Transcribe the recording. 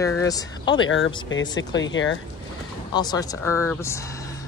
There's all the herbs basically here. All sorts of herbs.